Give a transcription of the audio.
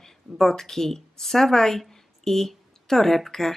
Botki Sawaj i torebkę.